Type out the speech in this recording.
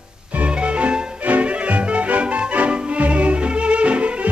(no speech)